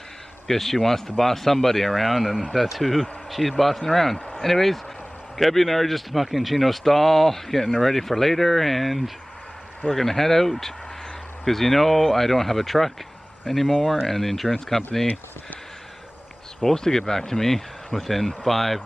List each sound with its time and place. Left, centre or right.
0.5 s speech: centre
16.7 s speech: centre